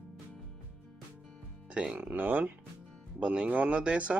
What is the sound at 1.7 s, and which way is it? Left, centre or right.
Speech, centre.